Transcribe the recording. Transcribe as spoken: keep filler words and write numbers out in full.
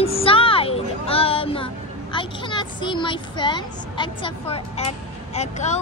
Inside, um, I cannot see my friends except for E- Echo.